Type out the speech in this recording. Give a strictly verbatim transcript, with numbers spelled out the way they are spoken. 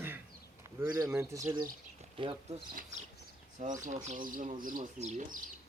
Böyle menteşeli yaptık. Sağa sola takıldığı zaman kırmasın diye.